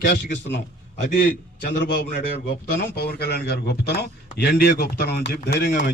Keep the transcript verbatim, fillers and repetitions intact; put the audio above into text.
క్యాష్కి ఇస్తున్నాం. అది చంద్రబాబు నాయుడు గారి గొప్పతనం, పవన్ కళ్యాణ్ గారి గొప్పతనం, ఎన్డీఏ గొప్పతనం అని చెప్పి ధైర్యంగా మేము.